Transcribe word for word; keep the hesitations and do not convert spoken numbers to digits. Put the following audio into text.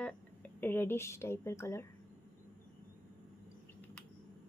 Radish টাইপের colour.